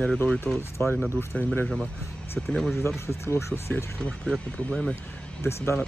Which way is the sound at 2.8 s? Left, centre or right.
Left.